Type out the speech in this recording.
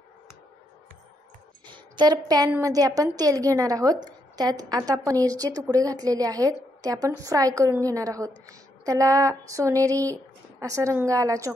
तर पॅनमध्ये आपण तेल घेणार आहोत. त्यात आता पनीरचे तुकडे घातलेले आहेत, ते आपण फ्राय करून घेणार आहोत. त्याला सोनेरी असा रंग आला.